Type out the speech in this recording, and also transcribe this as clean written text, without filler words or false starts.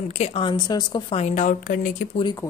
उनके आंसर्स को find out करने की पूरी कोशिश।